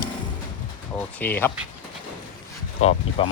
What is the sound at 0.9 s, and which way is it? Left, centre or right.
Speech, centre.